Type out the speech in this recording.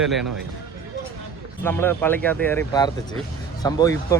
പോയി. നമ്മൾ പള്ളിക്കകത്ത് കയറി പ്രാർത്ഥിച്ച്. സംഭവം ഇപ്പം.